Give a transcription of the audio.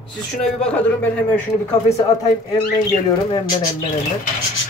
Siz şuna bir baka durun, ben hemen şunu bir kafese atayım. Hemen geliyorum, hemen hemen hemen.